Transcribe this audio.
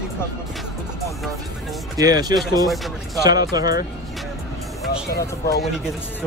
Yeah, she was cool. Shout out to her. Shout out to bro when he gets.